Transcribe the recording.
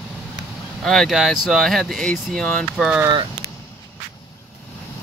Alright guys, so I had the AC on for